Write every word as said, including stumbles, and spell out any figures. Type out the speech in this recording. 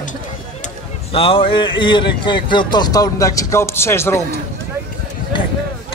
Nou, hier, ik, ik wil toch tonen dat ik ze koop, zes rond. Kijk.